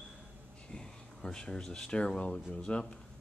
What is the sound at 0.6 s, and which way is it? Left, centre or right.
Speech, centre.